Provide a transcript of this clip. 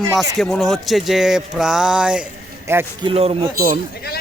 আজকে মনে হচ্ছে যে প্রায় 1 কিলোর মতন।